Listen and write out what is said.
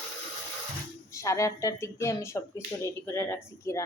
8:30টার দিক দিয়ে আমি সব কিছু রেডি করে রাখছি কি।